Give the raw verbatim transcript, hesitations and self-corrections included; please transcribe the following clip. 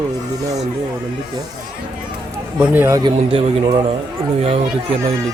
ಇಲ್ಲಿನ ಒಂದು ನಂಬಿಕೆ. ಬನ್ನಿ, ಹಾಗೆ ಮುಂದೆ ಹೋಗಿ ನೋಡೋಣ ಇನ್ನು ಯಾವ ರೀತಿ ಎಲ್ಲ ಇಲ್ಲಿ.